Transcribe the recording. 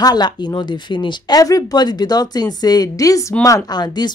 Wahala e no dey finish. Everybody be don think say this man and this.